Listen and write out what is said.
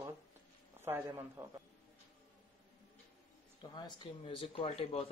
बहुत फ़ायदेमंद होगा। तो हाँ, इसकी म्यूज़िक क्वालिटी बहुत।